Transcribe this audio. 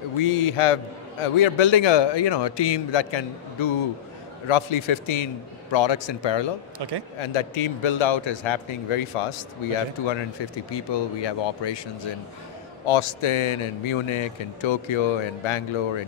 We are building a team that can do roughly 15 products in parallel. Okay. And that team build out is happening very fast. We have 250 people. We have operations in Austin and Munich and Tokyo and Bangalore and